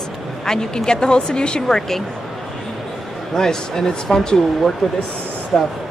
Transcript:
And you can get the whole solution working. Nice, and it's fun to work with this stuff.